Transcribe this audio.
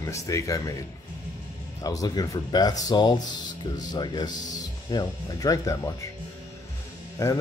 Mistake I made. I was looking for bath salts because I guess, you know, I drank that much. And